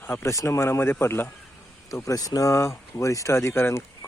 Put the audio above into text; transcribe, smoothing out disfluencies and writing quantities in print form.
हा प्रश्न मनामध्ये पडला. तो प्रश्न वरिष्ठ अधिकाऱ्यां.